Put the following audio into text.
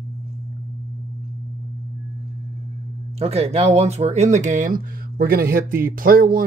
Okay, now once we're in the game, we're going to hit the player one